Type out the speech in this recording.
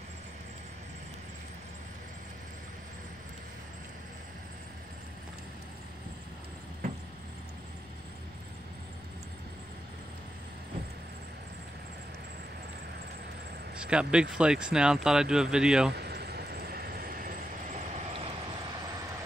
It's got big flakes now. I thought I'd do a video.